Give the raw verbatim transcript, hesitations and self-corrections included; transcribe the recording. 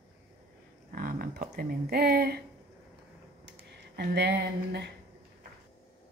Um, and pop them in there. And then